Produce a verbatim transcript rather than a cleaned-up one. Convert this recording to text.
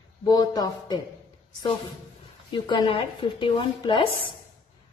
Both of them. So you can add fifty-one plus.